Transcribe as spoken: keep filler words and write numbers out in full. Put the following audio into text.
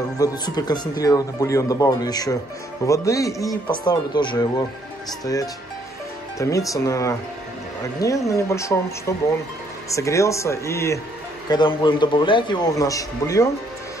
В этот суперконцентрированный бульон добавлю еще воды и поставлю тоже его стоять, томиться на огне на небольшом, чтобы он согрелся. И когда мы будем добавлять его в наш бульон,